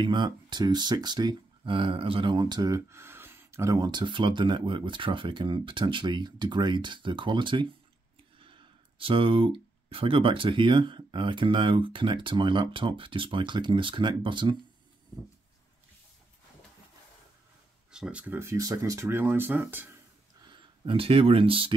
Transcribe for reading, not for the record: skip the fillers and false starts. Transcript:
VMAT to 60, as I don't want to flood the network with traffic and potentially degrade the quality. So if I go back to here, I can now connect to my laptop just by clicking this connect button. So let's give it a few seconds to realize that. And here we're in